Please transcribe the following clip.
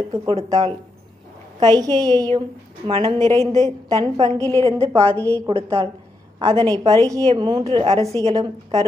கொடுத்தாள். கைகேயியும் மனம் நிறைந்து தன் பங்கிலிருந்து பாதியை கொடுத்தாள். அதனை பருகிய மூன்று அரசிகளும்.